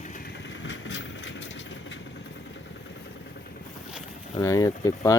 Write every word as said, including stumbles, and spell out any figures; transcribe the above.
અને અહીંયા કંઈક પાણી.